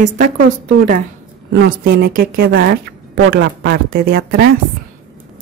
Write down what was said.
Esta costura nos tiene que quedar por la parte de atrás.